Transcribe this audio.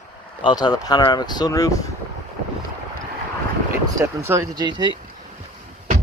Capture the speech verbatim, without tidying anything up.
Also has a panoramic sunroof. You can step inside the G T.